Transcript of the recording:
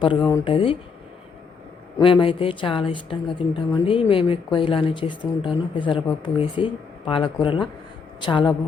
సూపర్గా ఉంటుంది. మేమైతే చాలా ఇష్టంగా తింటామండి. మేము ఎక్కువ ఇలానే చేస్తూ ఉంటాను. పెసరపప్పు వేసి పాలకూరల చాలా బాగుంటుంది.